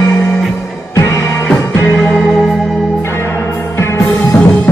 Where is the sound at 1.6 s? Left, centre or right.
Left.